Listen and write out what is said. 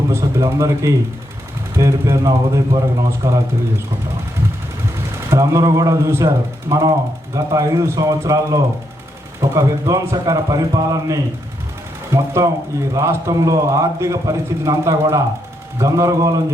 కుటుంబ సభ్యులందరికీ పేరు పేరున హృదయపూర్వక నమస్కారాలు తెలియజేసుకుంటాం. అందరూ కూడా చూశారు, మనం గత 5 సంవత్సరాల్లో ఒక విధ్వంసకర పరిపాలనని మొత్తం ఈ రాష్ట్రంలో ఆర్థిక పరిస్థితిని అంతా కూడా గందరగోళం.